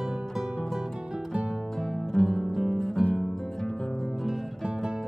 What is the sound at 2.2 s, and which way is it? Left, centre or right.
Music, centre.